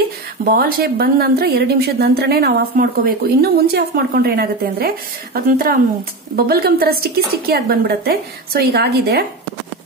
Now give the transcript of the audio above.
Ball shape ಬಂದ ನಂತರ 2 ನಿಮಿಷದ ನಂತರನೇ ನಾವು ಆಫ್ ಮಾಡ್ಕೋಬೇಕು. ಇನ್ನು ಮುಂಚೆ ಆಫ್ ಮಾಡ್ಕೊಂಡ್ರೆ ಏನಾಗುತ್ತೆ ಅಂದ್ರೆ ಅದೊಂಥರ ಬಬಲ್ ಗಮ್ ತರ ಸ್ಟಿಕ್ಕಿ ಸ್ಟಿಕ್ಕಿ ಆಗಿ ಬಂದ್ಬಿಡುತ್ತೆ. ಸೊ ಈಗ ಆಗಿದೆ.